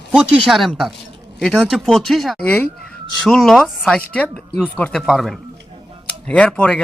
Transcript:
25 RM তার, এটা হচ্ছে 25, এই 16 size tape use করতে পারবেন। এরপরে।